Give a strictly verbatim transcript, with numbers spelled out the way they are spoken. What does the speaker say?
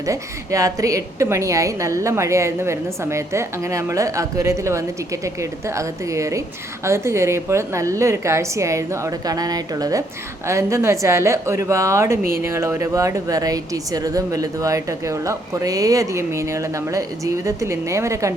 രാത്രി എട്ട് മണിയായി. നല്ല മഴയായിരുന്നു വരുന്ന സമയത്ത്. അങ്ങനെ നമ്മൾ അക്വേറിയത്തിൽ വന്ന് ടിക്കറ്റൊക്കെ എടുത്ത് അകത്ത് കയറി. അകത്ത് കയറിയപ്പോൾ നല്ലൊരു കാഴ്ചയായിരുന്നു അവിടെ കാണാനായിട്ടുള്ളത്. എന്തെന്ന് വെച്ചാൽ ഒരുപാട് മീനുകൾ, ഒരുപാട് വെറൈറ്റി, ചെറുതും വലുതുമായിട്ടൊക്കെയുള്ള കുറേയധികം മീനുകൾ നമ്മൾ ജീവിതത്തിൽ ഇന്നേ വരെ.